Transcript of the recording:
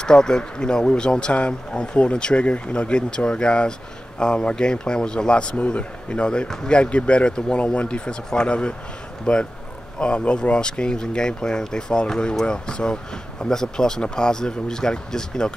Thought that, you know, we was on time on pulling the trigger, you know, getting to our guys. Our game plan was a lot smoother. You know, we got to get better at the one-on-one defensive part of it, but the overall schemes and game plans, they followed really well. So that's a plus and a positive, and we just got to just, you know,